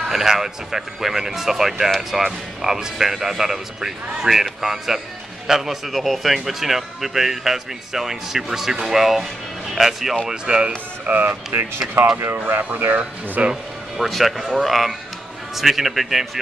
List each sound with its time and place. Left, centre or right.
0.1 s speech: centre
10.3 s speech: right
11.1 s speech: right
12.4 s speech: right
13.9 s speech: centre